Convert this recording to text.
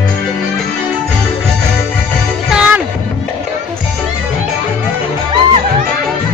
Cepetan.